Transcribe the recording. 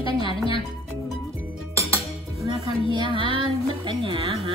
Cả nhà đó nha. Come here hả? Mít cả nhà hả?